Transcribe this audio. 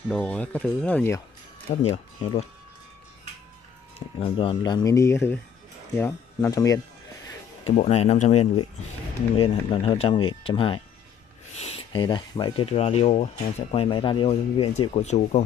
Đồ các thứ rất là nhiều, rất nhiều, nhiều luôn. Làm toàn là mini các thứ nhiều lắm, 500 yên. Cái bộ này 500 yên quý vị, 500 yên gần hơn trăm nghìn, 120. Thì đây, máy cái radio, em sẽ quay máy radio cho quý vị anh chị của chú không.